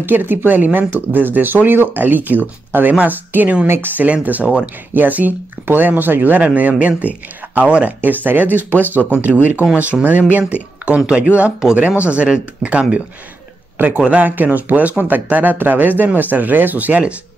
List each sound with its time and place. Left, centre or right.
0.0 s speech: right
3.6 s speech: right
13.7 s a man's voice: right